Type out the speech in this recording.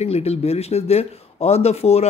Little bearishness there. On the 4